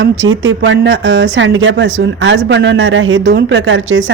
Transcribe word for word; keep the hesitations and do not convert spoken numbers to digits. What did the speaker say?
आमची, ते पण सांडग्यापासून. आज बनवणार आहे दोन प्रकारचे.